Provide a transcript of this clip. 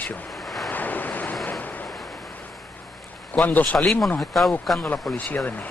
Cuando salimos nos estaba buscando la policía de México.